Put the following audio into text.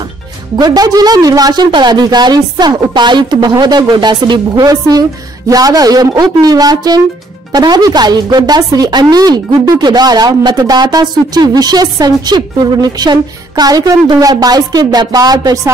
गोड्डा जिला निर्वाचन पदाधिकारी सह उपायुक्त महोदय गोड्डा श्री भोर सिंह यादव एवं उप निर्वाचन पदाधिकारी गोड्डा श्री अनिल गुड्डू के द्वारा मतदाता सूची विशेष संक्षिप्त पुनरीक्षण कार्यक्रम 2022 के व्यापार।